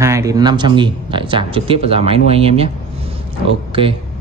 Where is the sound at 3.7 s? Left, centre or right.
Centre.